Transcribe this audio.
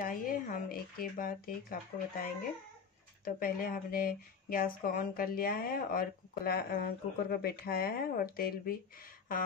आइए हम एक के बाद एक आपको बताएंगे। तो पहले हमने गैस को ऑन कर लिया है और कुकर को बैठाया है और तेल भी।